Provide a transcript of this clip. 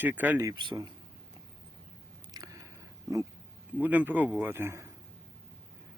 Каліпсо. Ну, будемо пробувати.